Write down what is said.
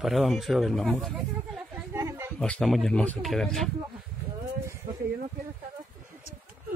Parada Museo del Mamut. Oh, está muy hermoso aquí adentro.